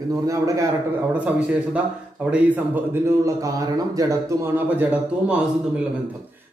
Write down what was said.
എന്ന് പറഞ്ഞാൽ അവിടെ ക്യാരക്ടർ, അവിടെ സവിശേഷത, അവിടെ ഈ സംഭവം ഇതിനുള്ള കാരണം ജഡത്വമാണ്. അപ്പൊ ജഡത്വവും മാസും തമ്മിലുള്ള ബന്ധം.